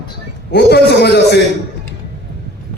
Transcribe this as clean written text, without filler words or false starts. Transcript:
Open समाज असेल.